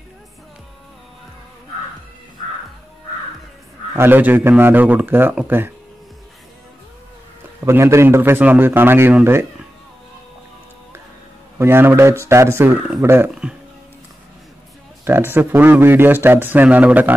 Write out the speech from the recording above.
Hello ചോദിക്കുന്ന hello കൊടുക്കുക. Okay, അപ്പോൾ ഇങ്ങനത്തെ ഒരു ഇൻ്റർഫേസ് നമുക്ക് കാണാൻ കഴിയുന്നുണ്ട്. അപ്പോൾ ഞാനിവിടെ status full video status എന്നാണ് ഇവിടെ.